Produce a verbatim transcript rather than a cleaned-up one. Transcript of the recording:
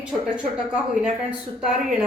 छोटं छोटं का होईना, कारण सुतार येणार.